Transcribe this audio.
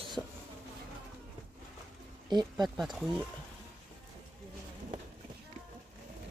Et Pat' Patrouille.